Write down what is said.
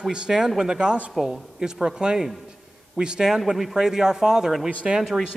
We stand when the gospel is proclaimed. We stand when we pray the Our Father, and we stand to receive.